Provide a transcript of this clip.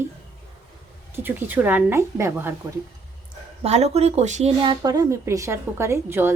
কিছু কিছু রান্নায় ব্যবহার করি। ভালো করে কষিয়ে নেওয়ার পরে আমি প্রেশার কুকারে জল।